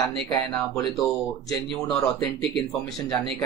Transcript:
जानने का है ना, बोले तो जेन्यून और ऑथेंटिक इन्फॉर्मेशन जानने का।